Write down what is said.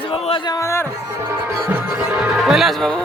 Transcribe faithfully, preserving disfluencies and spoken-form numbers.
বাবু আছে আমাদের, কৈলাস বাবু।